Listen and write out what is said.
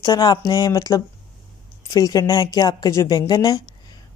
तरह आपने मतलब फिल करना है कि आपके जो बैंगन है।